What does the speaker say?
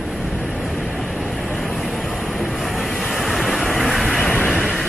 (no speech)